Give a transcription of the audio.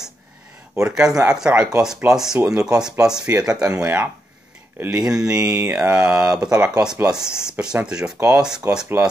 وركزنا أكثر على ال cost plus، وانه ال cost plus فيها ثلاث أنواع اللي هن بطبع cost plus percentage of cost، cost plus.